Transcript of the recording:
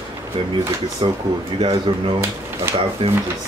Their music is so cool. If you guys don't know about them, just